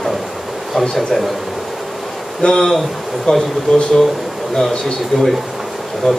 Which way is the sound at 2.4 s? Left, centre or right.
Left.